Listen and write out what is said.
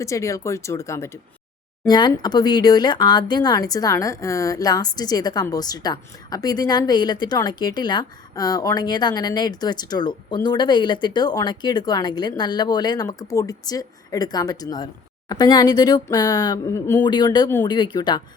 ചെടികൾക്ക് ഒഴിച്ചു കൊടുക്കാൻ പറ്റും. ഞാൻ അപ്പോൾ വീഡിയോയിൽ ആദ്യം കാണിച്ചതാണ് ലാസ്റ്റ് ചെയ്ത കമ്പോസ്റ്റ് കേട്ടോ. അപ്പോൾ ഇത് ഞാൻ വെയിലത്തിട്ട് ഉണക്കിയിട്ടില്ല, ഉണങ്ങിയത് അങ്ങനെ തന്നെ എടുത്തു വെച്ചിട്ടുള്ളൂ. ഒന്നുകൂടെ വെയിലത്തിട്ട് ഉണക്കിയെടുക്കുകയാണെങ്കിൽ നല്ലപോലെ നമുക്ക് പൊടിച്ച് എടുക്കാൻ പറ്റുന്നതാണ്. അപ്പം ഞാനിതൊരു മൂടി കൊണ്ട് മൂടി വെക്കൂട്ടാ.